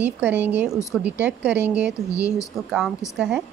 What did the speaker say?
करेंगे, उसको डिटेक्ट करेंगे, तो ये उसको काम किसका है?